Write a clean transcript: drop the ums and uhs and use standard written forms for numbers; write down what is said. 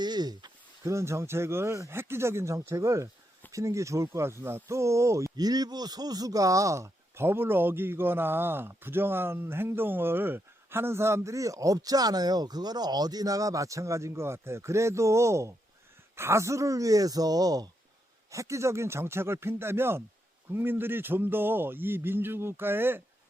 그런 정책을, 획기적인 정책을 피는 게 좋을 것 같습니다. 또 일부 소수가 법을 어기거나 부정한 행동을 하는 사람들이 없지 않아요. 그거는 어디나가 마찬가지인 것 같아요. 그래도 다수를 위해서 획기적인 정책을 핀다면 국민들이 좀 더 이 민주국가에